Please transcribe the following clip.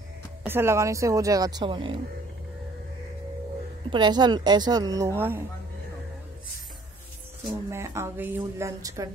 ऐसा लगाने से हो जाएगा, अच्छा बनेगा। पर ऐसा ऐसा लोहा है। तो मैं आ गई हूँ लंच कर।